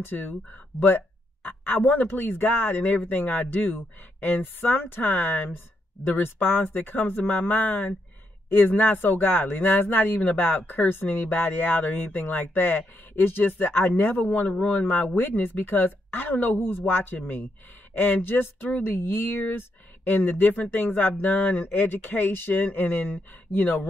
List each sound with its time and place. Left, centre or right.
0.0 s speech: left